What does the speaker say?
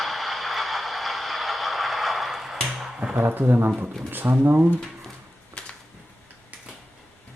Aparaturę mam podłączoną.